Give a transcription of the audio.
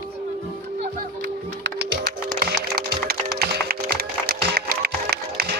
(no speech)